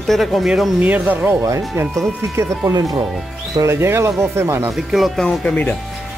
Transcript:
Entera comieron mierda roja, ¿eh? Y entonces sí que se ponen rojos. Pero le llega a las 2 semanas, así que lo tengo que mirar.